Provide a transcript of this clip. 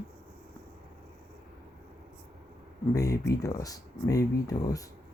เบบี้โดสเบบี้โดส